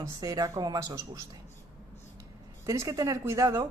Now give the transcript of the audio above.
Cera, como más os guste. Tenéis que tener cuidado.